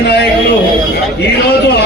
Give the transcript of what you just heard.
నాయకులు ఈరోజు.